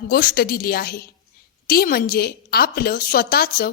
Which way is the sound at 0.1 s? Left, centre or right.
Left.